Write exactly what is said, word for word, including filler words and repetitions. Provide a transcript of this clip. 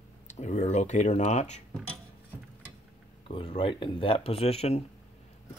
The rear locator notch goes right in that position.